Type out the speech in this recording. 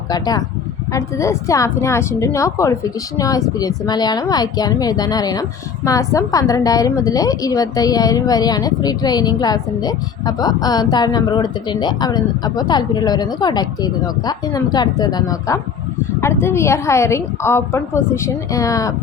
കേട്ടോ. അടുത്തത് സ്റ്റാഫിന് ആവശ്യമുണ്ട്. No qualification, no experience. Malayalam വായിക്കാനും എഴുതാനും അറിയണം. മാസം 12,000 മുതൽ 25,000 വരെയാണ്. Free training class ഉണ്ട്. അപ്പോൾ താഴെ നമ്പർ കൊടുത്തിട്ടുണ്ട് അവിടെ. അപ്പോൾ താല്പര്യമുള്ളവരൊന്ന് കോൺടാക്ട് ചെയ്ത് നോക്കാം. ഇനി നമുക്ക് അടുത്തതാ നോക്കാം. അടുത്ത് we are hiring open position.